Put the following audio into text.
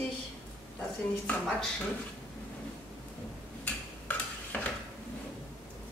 Dass sie nicht zermatschen.